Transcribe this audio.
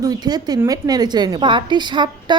2 থেকে 3 মিনিট নেড়ে চেড়ে নেব। পাটি সাপটা।